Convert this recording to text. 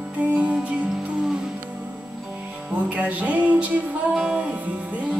Tenho de tudo o que a gente vai viver.